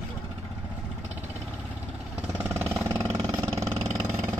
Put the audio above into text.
(no speech)